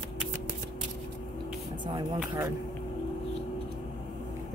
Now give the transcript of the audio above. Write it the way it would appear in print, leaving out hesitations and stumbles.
That's only one card.